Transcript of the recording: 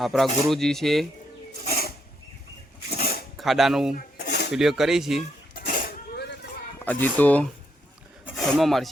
આપણા ગુરુજી છે, ખાડાનું પેલીઓ કરી છે. હજી તો ફર્મો મારશે.